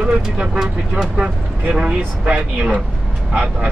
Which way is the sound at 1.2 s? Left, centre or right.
Centre.